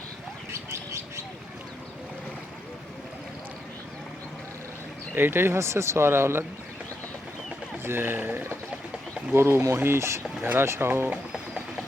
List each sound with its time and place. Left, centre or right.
0.5 s a sound: right
5.1 s speech: right
7.9 s speech: right
9.3 s speech: right
10.4 s speech: right